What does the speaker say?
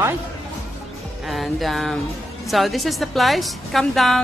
And so this is the place. Come down.